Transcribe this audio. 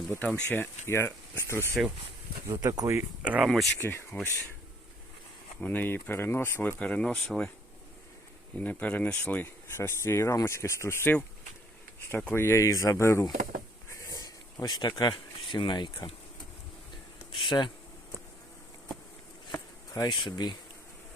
Бо там ще я струсив до такої рамочки. Ось. Вони її переносили, переносили і не перенесли. Ще з цієї рамочки струсив, з такої я її заберу. Ось така сімейка. Все. Хай собі.